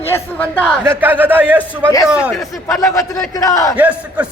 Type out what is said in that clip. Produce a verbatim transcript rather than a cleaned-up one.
இயேசு வந்தார். இதற்காக தான் இயேசு வந்தார். இயேசு கிறிஸ்து பரலோகத்தில் இருக்கிறார். இயேசு கிறிஸ்து.